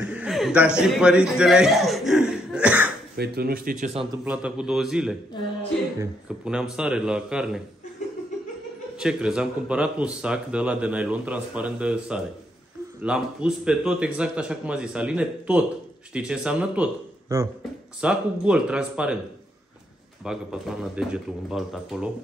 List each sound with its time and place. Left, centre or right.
0.0 s a sound: centre
3.2 s speech: right
4.2 s a man's voice: centre
8.9 s a man's voice: centre
20.2 s a man's voice: centre